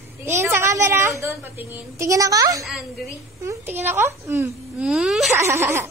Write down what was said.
Tingin sa camera. Doon, patingin. Tingin ako? I'm angry. Tingin ako? Mm.